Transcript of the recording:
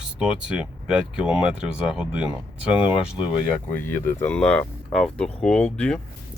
Стоці 5 км за годину. Це не важливо, як ви їдете на автохолді.